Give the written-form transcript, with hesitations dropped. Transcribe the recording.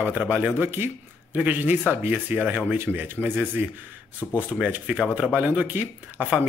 Trabalhando aqui, que a gente nem sabia se era realmente médico, mas esse suposto médico ficava trabalhando aqui, a família.